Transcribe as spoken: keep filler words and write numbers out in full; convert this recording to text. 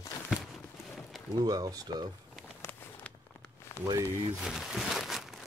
Luau stuff. Lay's and